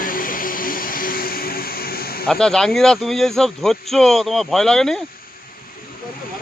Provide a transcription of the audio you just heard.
আচ্ছা জাহাঙ্গীরা, তুমি যেসব ধরছো তোমার ভয় লাগেনি?